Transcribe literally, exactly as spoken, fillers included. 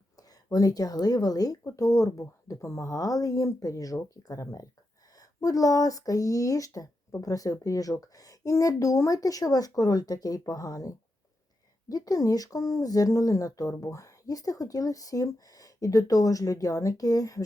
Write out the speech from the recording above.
Вони тягли велику торбу, допомагали їм Пиріжок і Карамелька. "Будь ласка, їжте, — попросив Пиріжок, — і не думайте, що ваш король такий поганий". Діти нишком зирнули на торбу. Їсти хотіли всім, і до того ж льодяники.